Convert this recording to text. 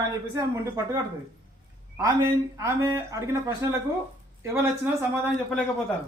అని చెప్పేసి ఆమె మొండి పట్టు కడుతుంది. ఆమె అడిగిన ప్రశ్నలకు ఎవరు వచ్చినా సమాధానం చెప్పలేకపోతారు.